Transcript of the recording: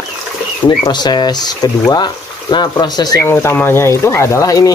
Ini proses kedua. Nah, proses yang utamanya itu adalah ini.